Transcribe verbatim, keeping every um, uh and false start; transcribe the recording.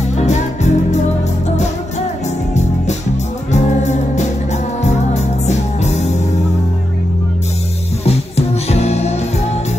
That the both of us are running out of time. So hello.